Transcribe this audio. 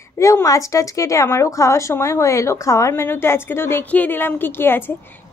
যাই হোক, মাছ টাছ কেটে আমারও খাওয়ার সময় হয়ে এলো। খাওয়ার মেনুতে আজকে তো দেখিয়ে দিলাম কি কি আছে।